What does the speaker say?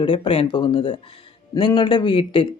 പറയാൻ പോകുന്നത്. നിങ്ങളുടെ വീട്ടിൽ